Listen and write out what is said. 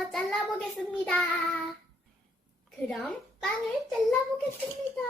잘라보겠습니다. 그럼 빵을 잘라보겠습니다.